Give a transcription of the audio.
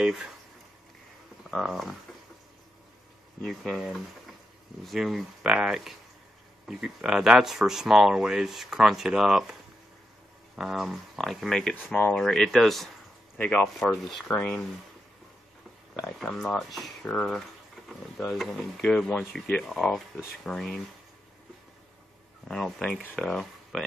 You can zoom back. That's for smaller waves. Crunch it up. I can make it smaller. It does take off part of the screen. In fact, I'm not sure it does any good once you get off the screen. I don't think so. But